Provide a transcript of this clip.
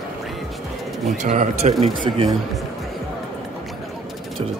Entire techniques again to the